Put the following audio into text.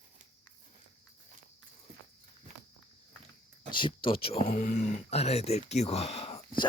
집도 좀 알아야 될 끼고. 자.